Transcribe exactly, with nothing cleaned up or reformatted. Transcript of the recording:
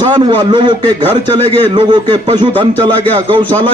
नुकसान हुआ, लोगों के घर चले गए, लोगों के पशुधन चला गया, गौशाला।